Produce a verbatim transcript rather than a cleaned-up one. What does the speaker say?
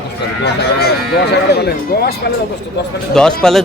দশ এগারো পালে, দশ পালে যথেষ্ট, দশ পালে। দশ পালে।